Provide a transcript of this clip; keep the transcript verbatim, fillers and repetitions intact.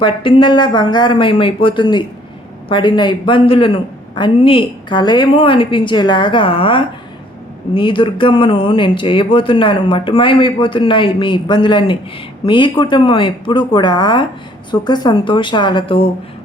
పట్టిందల్లా బంగారమయమైపోతుంది. పడిన ఇబ్బందులను అన్నీ కలేమో అనిపించేలాగా నీ దుర్గమ్మను నేను చేయబోతున్నాను. మటుమాయమైపోతున్నాయి మీ ఇబ్బందులన్నీ. మీ కుటుంబం ఎప్పుడూ కూడా సుఖ సంతోషాలతో.